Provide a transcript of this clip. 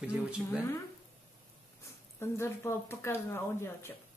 У девочек, да? Там даже было показано у девочек.